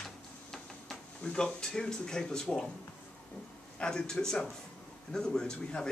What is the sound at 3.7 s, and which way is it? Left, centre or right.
A man's voice, centre.